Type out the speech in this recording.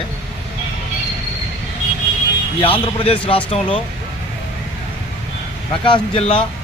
ఈ ఆంధ్రప్రదేశ్ రాష్ట్రంలో ప్రకాశం జిల్లా.